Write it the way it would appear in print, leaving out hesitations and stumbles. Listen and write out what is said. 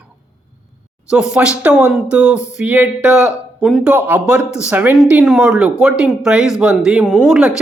So first ಒಂದು Fiat ಪುಂಟೋ ಅಬರ್ತ್ 17 ಮಾಡಲು, quoting price ಬಂದು 3 ಲಕ್ಷ.